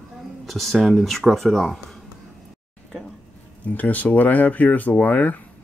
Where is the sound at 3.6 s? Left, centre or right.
Left.